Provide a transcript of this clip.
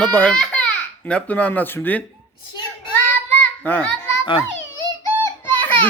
Anlat bakayım. Ne yaptığını anlat şimdi. Şimdi Ha. Ha.